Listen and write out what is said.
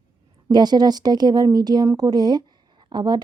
গ্যাসের আঁচটাকে এবার মিডিয়াম করে আবার।